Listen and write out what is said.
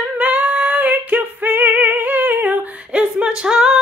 Make you feel it's much harder.